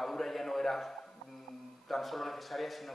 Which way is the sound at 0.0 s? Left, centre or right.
Centre.